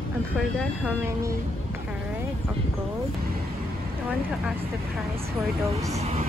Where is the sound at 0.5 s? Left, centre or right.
Centre.